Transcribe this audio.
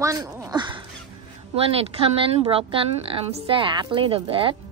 When it come in broken, I'm sad a little bit.